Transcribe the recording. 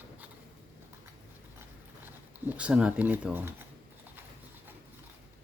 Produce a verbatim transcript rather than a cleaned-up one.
Buksan natin ito.